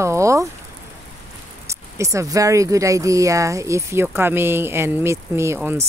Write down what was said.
So it's a very good idea if you're coming and meet me on